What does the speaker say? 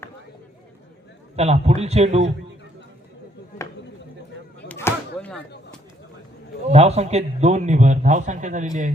चला, पुढील चेंडू. धावसंख्येत 2 निभर धावसंख्या झालेली आहे.